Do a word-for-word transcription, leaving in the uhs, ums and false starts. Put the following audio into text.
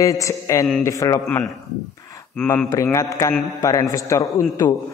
And Development memperingatkan para investor untuk.